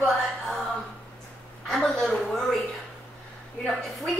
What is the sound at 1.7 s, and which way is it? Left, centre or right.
Speech, centre.